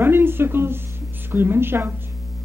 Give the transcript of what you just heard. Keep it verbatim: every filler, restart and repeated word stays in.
Run in circles, scream and shout.